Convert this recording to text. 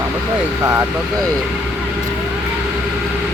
บ่เคยขาดบ่เคย